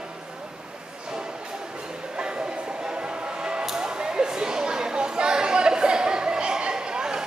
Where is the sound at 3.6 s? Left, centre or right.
Centre.